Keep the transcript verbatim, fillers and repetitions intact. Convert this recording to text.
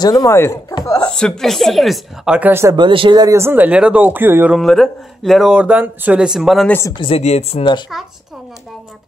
Canım hayır. Sürpriz sürpriz. Arkadaşlar böyle şeyler yazın da Lera da okuyor yorumları. Lera oradan söylesin bana ne sürpriz hediye etsinler. Kaç tane ben yaptım?